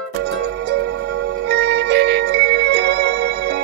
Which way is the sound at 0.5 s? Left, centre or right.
Right.